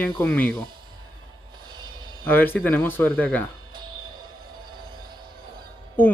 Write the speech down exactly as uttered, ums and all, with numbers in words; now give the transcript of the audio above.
Bien conmigo. A ver si tenemos suerte acá. Un.